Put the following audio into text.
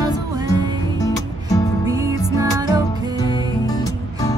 Away. For me, it's not okay.